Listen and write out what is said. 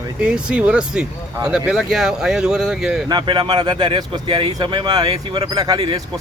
80 વર્ષથી? અને પેલા ક્યાં, અહીંયા જ ઉભા રહેતા કે? ના, પેલા મારા દાદા રેસકોર્સ, ત્યારે એ સમયમાં 80 વર્ષ પેલા ખાલી રેસકોર્સ.